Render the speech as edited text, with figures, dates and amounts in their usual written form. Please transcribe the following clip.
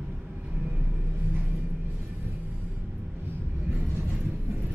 (no speech)